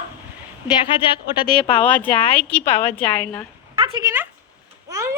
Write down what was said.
দেখা যাক ওটা দিয়ে পাওয়া যায় কি পাওয়া যায় না। আছে কি না?